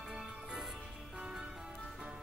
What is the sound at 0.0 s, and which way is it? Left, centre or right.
Music, centre.